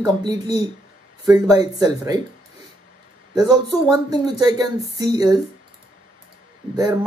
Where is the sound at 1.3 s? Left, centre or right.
Centre.